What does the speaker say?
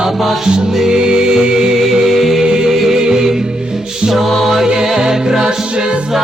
Запашний, що є краще за.